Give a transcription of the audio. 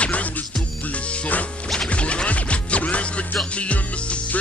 This still be a song, but I ain't bands that got me under surveillance.